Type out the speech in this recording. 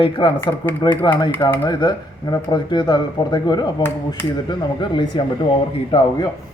ബ്രേക്കറാണ്, circuit ബ്രേക്കറാണ് ഈ കാണുന്നത്. ഇത് ഇങ്ങനെ പ്രൊജക്റ്റ് ചെയ്ത് പുറത്തേക്ക് വരും. അപ്പോൾ നമുക്ക് പുഷ് ചെയ്തിട്ട് നമുക്ക് റിലീസ് ചെയ്യാൻ പറ്റും. Over heat ആവുകയോ.